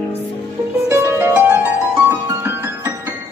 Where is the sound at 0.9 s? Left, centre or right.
Right.